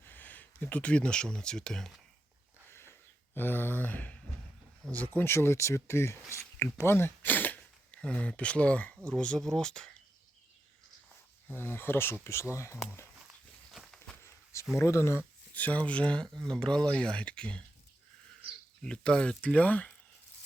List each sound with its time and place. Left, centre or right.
0.0 s speech: left; by 1.9 s centre
2.6 s a sound: left
3.3 s speech: left
5.2 s speech: left; by 9.9 s centre
11.4 s speech: left
12.2 s speech: left
13.7 s a sound: centre
14.8 s speech: left
15.5 s speech: left
16.2 s speech: centre
18.8 s speech: centre